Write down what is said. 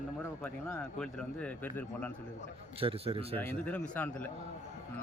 இந்த முறை பார்த்தீங்கன்னா கோயிலத்தில் வந்து பெருத்தெரு போடலான்னு சொல்லியிருக்கேன். சரி சரி சரி. எந்த தெரு மிஸ் ஆனதில்லை.